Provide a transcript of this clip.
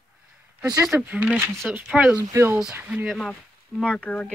It's just a permission slip. It's probably those bills. I'm gonna get my marker.